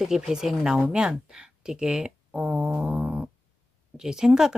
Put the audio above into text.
배색 나오면 되게 이제 생각을.